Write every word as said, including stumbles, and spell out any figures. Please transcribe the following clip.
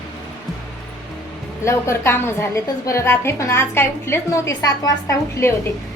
लवकर कामं झाले तरच बरं राहते, पण आज काय उठलेच नव्हते, सात वाजता उठले होते.